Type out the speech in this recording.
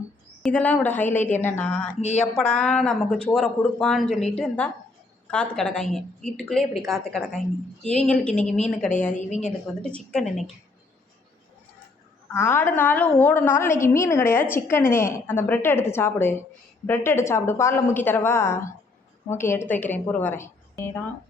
இதெல்லாம் விட ஹைலைட் என்னென்னா, இங்கே எப்படா நமக்கு சோறை கொடுப்பான்னு சொல்லிட்டு இருந்தால் காற்று கிடக்காங்க. வீட்டுக்குள்ளேயே இப்படி காற்று கிடக்காங்க. இவங்களுக்கு இன்றைக்கி மீன் கிடையாது, இவங்களுக்கு வந்துட்டு சிக்கன். இன்றைக்கி ஆடுனாலும் ஓடுனாலும் இன்றைக்கி மீன் கிடையாது, சிக்கனு தான். அந்த ப்ரெட்டை எடுத்து சாப்பிடு, ப்ரெட் எடுத்து சாப்பிடு. பாலில் முக்கி தரவா? ஓகே, எடுத்து வைக்கிறேன், பொறு வரேன். தான்.